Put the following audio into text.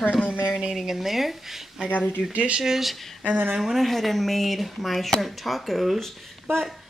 Currently marinating in there. I got to do dishes, and then I went ahead and made my shrimp tacos, but